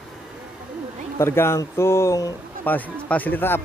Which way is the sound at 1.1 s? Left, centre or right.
Left.